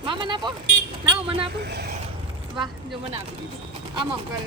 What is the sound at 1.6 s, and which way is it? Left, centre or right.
Speech, right.